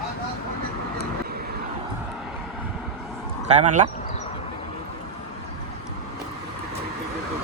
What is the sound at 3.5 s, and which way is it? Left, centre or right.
Speech, right.